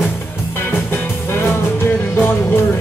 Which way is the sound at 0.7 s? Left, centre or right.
Left.